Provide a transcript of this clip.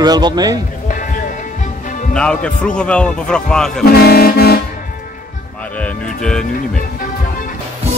Wel wat mee? Nou, ik heb vroeger wel op een vrachtwagen gereden. Maar nu niet meer.